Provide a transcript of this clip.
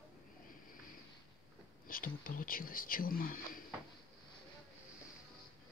Чтобы получилась челма.